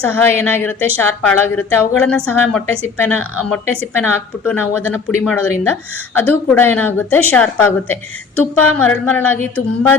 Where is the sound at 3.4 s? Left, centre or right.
Centre.